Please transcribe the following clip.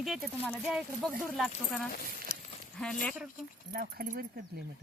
देते तुम्हाला, द्या इकडे. बघ, दूर लागतो का ना लेकर. लाव खाली वर करले.